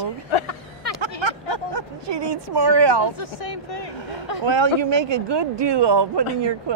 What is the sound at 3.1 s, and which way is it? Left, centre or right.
Speech, left.